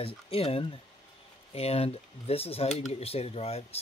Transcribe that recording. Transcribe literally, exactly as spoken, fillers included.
In, and this is how you can get your state of drive.